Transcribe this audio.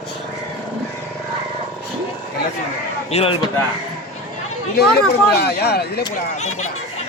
இதில் போட்டா? இதுல போடா, ஏன் இதுல போடா, அதான் போடா.